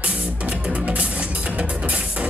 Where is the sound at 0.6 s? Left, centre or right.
Right.